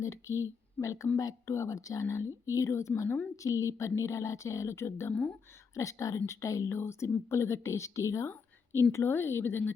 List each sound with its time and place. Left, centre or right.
0.0 s speech: left
5.7 s a woman's voice: left